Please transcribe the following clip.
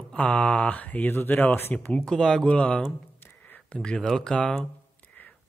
A je to teda vlastně půlková gola, takže velká.